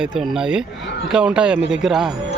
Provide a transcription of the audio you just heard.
అయితే ఉన్నాయి. ఇంకా ఉంటాయా మీ దగ్గర?